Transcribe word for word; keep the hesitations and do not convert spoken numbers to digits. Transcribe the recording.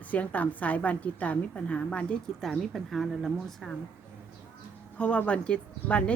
เสียงตามสายบ้านจิตตามีปัญหาบ้านยายจิตตามีปัญหาแล้วละหมู่สาม เพราะว่าบ้านจิตบ้านยาย